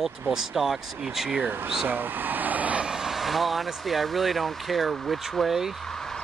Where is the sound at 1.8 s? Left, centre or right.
Right.